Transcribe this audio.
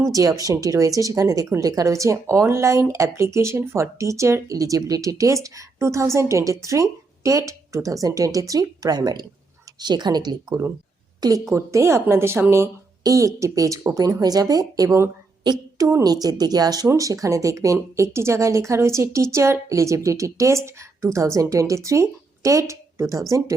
যে অপশনটি রয়েছে, সেখানে দেখুন লেখা রয়েছে "Online application for Teacher Eligibility Test 2023, TET 2023 Primary"। সেখানে ক্লিক করুন। ক্লিক করতে আপনাদের সামনে এই একটি পেজ ওপেন হয়ে যাবে এবং একটু নিচের দিকে আসুন, সেখানে দেখবেন একটি জায়গায় লেখা রয়েছে Teacher Eligibility Test 2023, TET 2020।